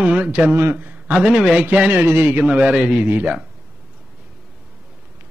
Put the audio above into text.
ചെന്ന് അതിന് വ്യാഖ്യാനം എഴുതിയിരിക്കുന്ന വേറെ രീതിയിലാണ്.